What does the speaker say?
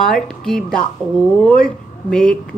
Keep the old, make.